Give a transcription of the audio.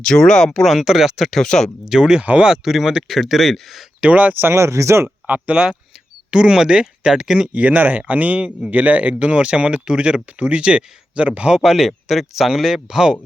जेवढं आपण अंतर जास्त ठेवसाल, जेवढी हवा तुरीमध्ये खेळती राहील, तेवढा चांगला रिझल्ट आपल्याला तूरमध्ये त्या ठिकाणी येणार आहे. आणि गेल्या 1-2 वर्षामध्ये तुरीचे जर भाव पाहिले तर एक चांगले भाव.